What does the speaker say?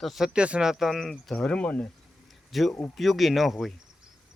સત્ય સનાતન ધર્મને જે ઉપયોગી ન હોય.